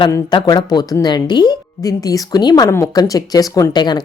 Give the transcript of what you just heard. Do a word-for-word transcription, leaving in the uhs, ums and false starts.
అంతా కూడా పోతుందండి. దీన్ని తీసుకుని మనం ముక్కను చెక్ చేసుకుంటే కనుక.